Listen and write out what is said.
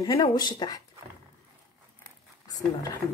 هنا ووش تحت. بسم الله الرحمن.